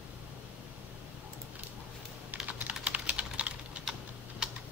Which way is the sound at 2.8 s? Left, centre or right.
Right.